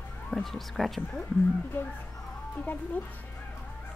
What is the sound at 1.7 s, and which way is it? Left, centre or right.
Speech, left.